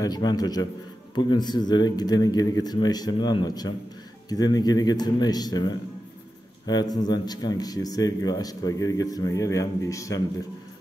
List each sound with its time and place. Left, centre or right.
0.0 s speech: centre